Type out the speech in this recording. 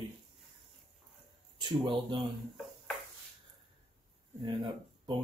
Too well done. And that bone.